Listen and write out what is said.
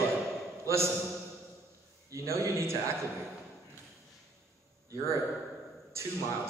Listen, you know you need to acclimate. You're at 2 miles.